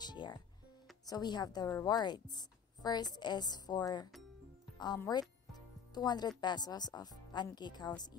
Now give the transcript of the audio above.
Here. So we have the rewards. First is for worth 200 pesos of Pancake House.